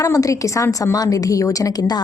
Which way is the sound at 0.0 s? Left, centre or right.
Left.